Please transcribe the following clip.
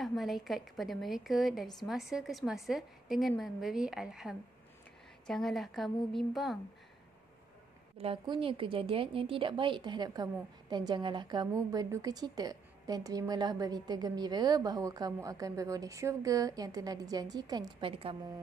Malaikat kepada mereka dari semasa ke semasa dengan memberi alham. Janganlah kamu bimbang berlakunya kejadian yang tidak baik terhadap kamu dan janganlah kamu berduka cita, dan terimalah berita gembira bahawa kamu akan beroleh syurga yang telah dijanjikan kepada kamu.